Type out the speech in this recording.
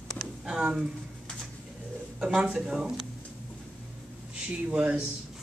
A month ago, she was